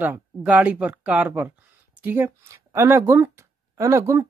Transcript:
गाड़ी पर, कार पर, ठीक है। अना गुम्त, अना गुम्त।